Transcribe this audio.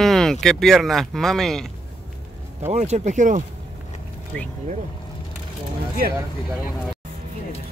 Qué piernas, mami. Está bueno, che, el pesquero.